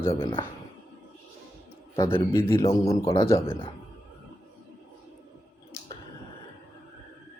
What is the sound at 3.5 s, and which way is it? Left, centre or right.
Speech, left.